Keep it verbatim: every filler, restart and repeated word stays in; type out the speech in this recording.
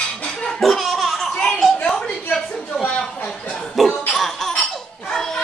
Janie, nobody gets him to laugh like that. Nobody.